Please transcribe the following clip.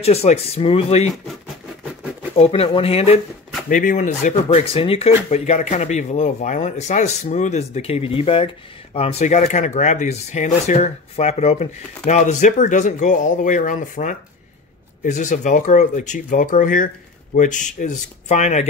Just like smoothly open it one-handed. Maybe when the zipper breaks in you could, but you got to kind of be a little violent. It's not as smooth as the KVD bag. So you got to kind of grab these handles here, flap it open. Now the zipper doesn't go all the way around the front. Is this a Velcro, like cheap Velcro here, which is fine, I